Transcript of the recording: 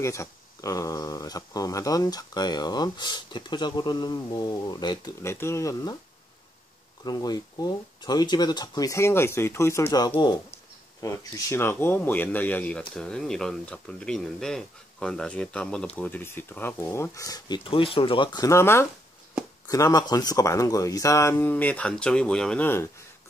작품하던 작가예요. 대표작으로는 뭐 레드였나? 그런 거 있고, 저희 집에도 작품이 3개인가 있어요. 이 토이솔저하고 저 주신하고 뭐 옛날 이야기 같은 이런 작품들이 있는데, 그건 나중에 또 한 번 더 보여드릴 수 있도록 하고, 이 토이솔저가 그나마 권수가 많은 거예요. 이 사람의 단점이 뭐냐면은